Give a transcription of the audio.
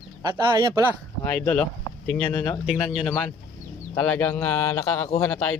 At ayan pala mga idol, oh. Tingnan nyo naman. Talagang nakakakuha na tayo.